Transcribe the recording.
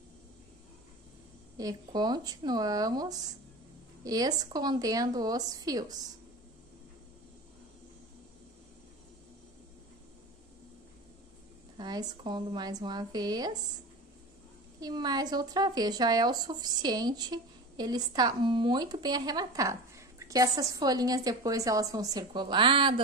E continuamos escondendo os fios. Tá? Escondo mais uma vez e mais outra vez. Já é o suficiente, ele está muito bem arrematado. Porque essas folhinhas depois elas vão ser coladas.